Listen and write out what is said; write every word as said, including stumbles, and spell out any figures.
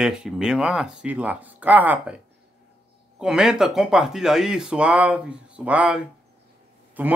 Mesmo. Ah, se lascar, rapaz. Comenta, compartilha aí, suave, suave.